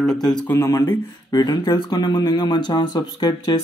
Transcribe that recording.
తెలుసుకుందామండి. వీటిని తెలుసుకునే ముందు ఇంకా మన ఛానల్ సబ్స్క్రైబ్ చేసి.